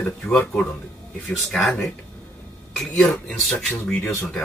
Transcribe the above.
QR code ఉంది. If you scan it, clear instructions videos ఉంటాయి.